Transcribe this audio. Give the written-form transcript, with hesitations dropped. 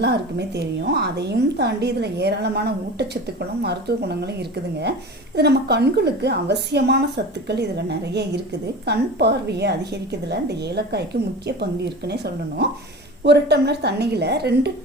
எல்லாருக்குமே தெரியும். அதையும் தாண்டி இதில் ஏராளமான ஊட்டச்சத்துக்களும் மருத்துவ குணங்களும் இருக்குதுங்க. இது நம்ம கண்களுக்கு அவசியமான சத்துக்கள் இதில் நிறைய இருக்குது. கண் பார்வையை அதிகரிக்கிறதுல இந்த ஏலக்காய்க்கு முக்கிய பங்கு இருக்குன்னே சொல்லணும். ஒரு டம்ளர் தண்ணியில் 2